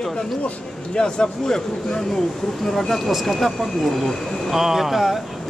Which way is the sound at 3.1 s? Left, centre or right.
Centre.